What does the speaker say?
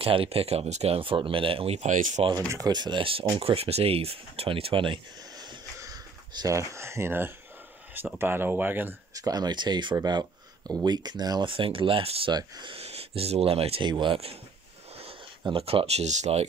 Caddy pickup is going for at the minute, and we paid 500 quid for this on Christmas Eve 2020. So, you know, it's not a bad old wagon. It's got MOT for about a week now, I think, left. So this is all MOT work. And the clutch is like